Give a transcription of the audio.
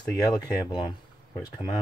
The yellow cable on, where it's come out.